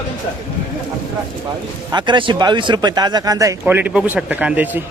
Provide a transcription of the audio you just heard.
1122 रुपये. ताजा कांदा आहे. क्वालिटी बघू शकता कांद्याची.